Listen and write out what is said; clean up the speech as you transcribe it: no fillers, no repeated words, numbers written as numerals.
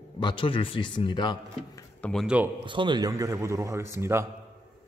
맞춰줄 수 있습니다. 일단 먼저 선을 연결해 보도록 하겠습니다.